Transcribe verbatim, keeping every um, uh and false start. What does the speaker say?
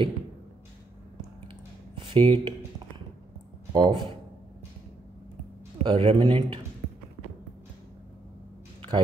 Fate of a remnant.